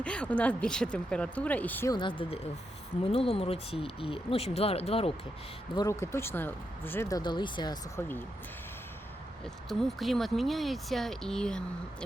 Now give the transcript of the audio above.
У нас більша температура, і ще у нас в минулому році, і, ну, в общем, 2 роки. 2 роки точно вже додалися суховії. Тому клімат міняється і.